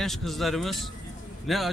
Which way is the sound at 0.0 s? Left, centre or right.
Centre.